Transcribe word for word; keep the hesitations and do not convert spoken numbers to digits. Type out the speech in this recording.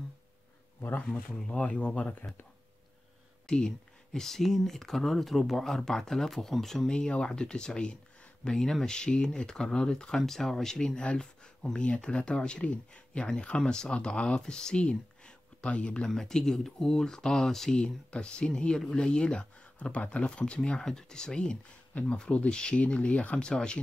ورحمة الله وبركاته. سين السين اتكررت ربع أربعة آلاف وخمسمية واحد وتسعين، بينما الشين اتكررت خمسة وعشرين ألف ومية تلاتة وعشرين، يعني خمس أضعاف السين. طيب لما تيجي تقول طا سين، فالسين هي القليلة أربعة آلاف وخمسمية واحد وتسعين، المفروض الشين اللي هي خمسة وعشرين.